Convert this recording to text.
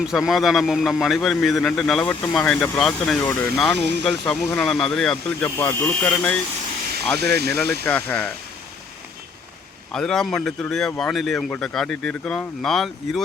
சமாதானமும் நம் அனைவர் மீது நன்று நலவட்டமாக என்ற பிரார்த்தனையோடு நான் உங்கள் சமூக நலன் அதிரை அப்துல் ஜப்பார் துலுக்கரனை அதிரை நிழலுக்காக அதிராம்பட்டினத்தினுடைய வானிலையை உங்கள்கிட்ட காட்டிகிட்டு இருக்கிறோம். நாள்.